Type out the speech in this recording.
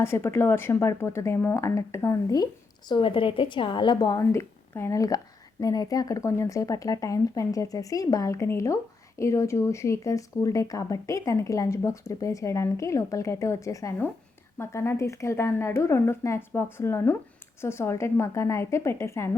కాసేపట్లో వర్షం పడిపోతుందేమో అన్నట్టుగా ఉంది. సో వెదర్ అయితే చాలా బాగుంది. ఫైనల్గా నేనైతే అక్కడ కొంచెం సేపు అట్లా టైం స్పెండ్ చేసేసి బాల్కనీలో ఈరోజు శ్రీకర్ స్కూల్ డే కాబట్టి తనకి lunch box prepare చేయడానికి లోపలికైతే వచ్చేసాను. మకానా తీసుకెళ్తా అన్నాడు రెండు స్నాక్స్ బాక్సుల్లోనూ. సో సాల్టెడ్ మకానా అయితే పెట్టేశాను.